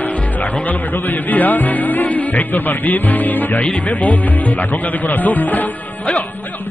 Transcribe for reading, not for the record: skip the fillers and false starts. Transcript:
La conga lo mejor de hoy en día. Héctor Martín, Yair y Memo, la conga de corazón. Ahí va.